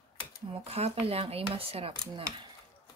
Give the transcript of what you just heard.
Mukha pa lang ay masarap na.